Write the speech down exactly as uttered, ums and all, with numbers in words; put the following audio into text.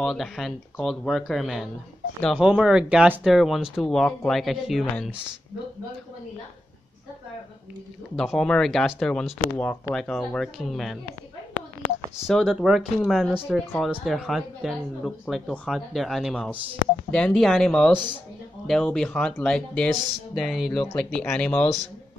Called the hand called workerman. The Homo ergaster wants to walk like a humans. The Homo ergaster wants to walk like a working man. So that working man, as they're called, as their hunt, then look like to hunt their animals. Then the animals, they will be hunt like this. Then you look like the animals.